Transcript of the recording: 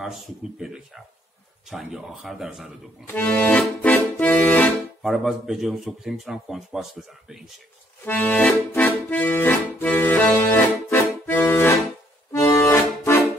سکوت پیدا کرد، چنگ آخر در ضرب دوم. حالا باز به جای اون سکوت می‌تونم کنترباس بزنم به این شکل.